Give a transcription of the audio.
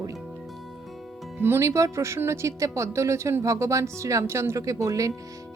করি। মুনিবর প্রসন্নচিত্তে পদ্মলোচন ভগবান শ্রীরামচন্দ্রকে বললেন,